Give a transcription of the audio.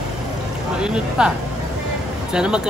Mainit pa. Sana.